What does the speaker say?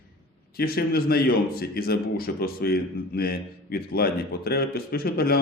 Тішив незнайомці і, забувши про свої невідкладні потреби, поспішив доглянути.